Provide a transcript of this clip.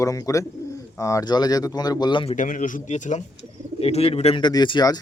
গরম করে। আর জলে যেহেতু তোমাদের বললাম ভিটামিনের ওষুধ দিয়েছিলাম, A to Z ভিটামিনটা দিয়েছি আজ।